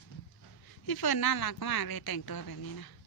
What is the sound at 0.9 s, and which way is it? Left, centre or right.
Speech, left.